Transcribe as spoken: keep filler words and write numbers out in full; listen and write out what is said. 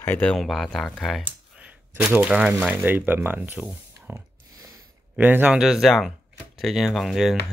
台灯我把它打开，这是我刚才买的一本满足。原则上就是这样，这间房间。